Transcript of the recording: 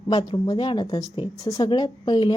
बाथरूममध्ये आणत असते. सगळ्यात पहिले.